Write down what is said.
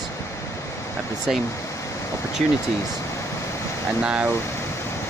Have the same opportunities, and now.